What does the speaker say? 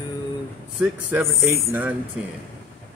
6, 7, 8, 9, 10.